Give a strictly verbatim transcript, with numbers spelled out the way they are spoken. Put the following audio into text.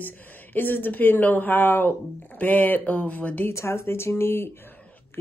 It just depends on how bad of a detox that you need.